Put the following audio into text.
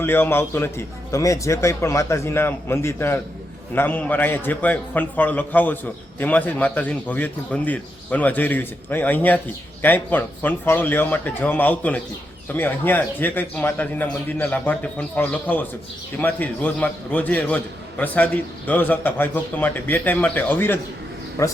લેવામાં આવતો નથી. તમે જે કંઈ પણ માતાજીના મંદિરના નામ પર અહીંયા જે પણ ફંડ ફાળો લખાવો છો, તેમાંથી જ માતાજીનું ભવ્યથી મંદિર બનવા જઈ રહ્યું છે. અહીંયાથી ક્યાંય પણ ફંડ ફાળો લેવા માટે જવામાં આવતો નથી. તમે અહીંયા જે કંઈ પણ માતાજીના મંદિરના લાભાર્થે ફંડ ફાળો લખાવો છો, તેમાંથી જ રોજે રોજ પ્રસાદી દરરોજ આવતા ભાઈ ભક્તો માટે બે ટાઈમ માટે અવિરત.